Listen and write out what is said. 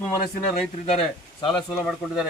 ಮನಸ್ಸಿನ ರೈತರಿದ್ದಾರೆ, ಸಾಲ ಸೂಲ ಮಾಡ್ಕೊಂಡಿದ್ದಾರೆ.